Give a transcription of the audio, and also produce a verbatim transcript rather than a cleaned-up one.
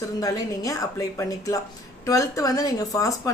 இருந்தாலே நீங்கள் அப்ளை பண்ணிக்கலாம். டுவெல்த்து வந்து நீங்கள் பாஸ்.